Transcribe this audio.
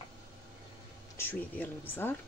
شوية ديال البزار.